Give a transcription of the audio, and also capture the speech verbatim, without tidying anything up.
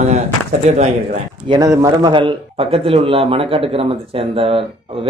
Certificate வாங்கியிருக்கிறேன். எனது மருமகள் பக்கத்தில் உள்ள மணக்காட்டு கிராமத்தைச் சேர்ந்தவர்.